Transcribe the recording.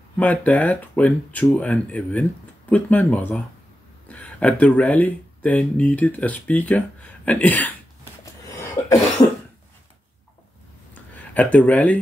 My dad went to an event with my mother. At the rally, they needed a speaker, and at the rally.